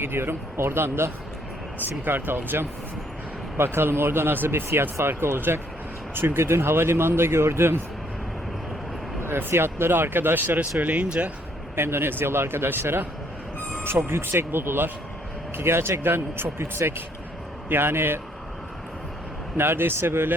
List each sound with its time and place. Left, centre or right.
0.0 s speech: right
2.0 s speech: right
9.2 s speech: right
10.8 s speech: right
11.8 s speech: right
13.8 s speech: right
19.5 s speech: right